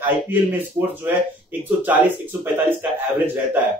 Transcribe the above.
IPL में score जो है 140 145 का एवरेज रहता है।